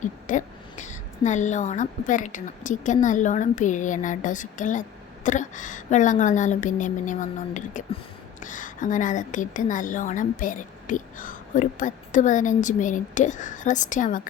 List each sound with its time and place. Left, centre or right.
0.0 s a woman's voice: left